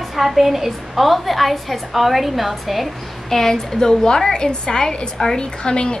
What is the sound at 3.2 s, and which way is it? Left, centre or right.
A woman's voice, centre.